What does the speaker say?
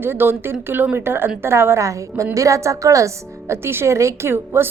2-3 kilometre अंतरावर आहे. मंदिराचा कळस अतिशय रेखीव व